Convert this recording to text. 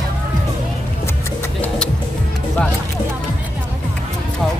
ที่ไหนที่บ้าน เขา